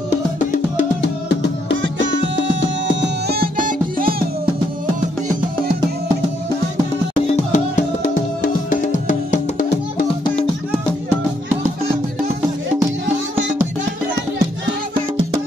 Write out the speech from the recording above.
(no speech)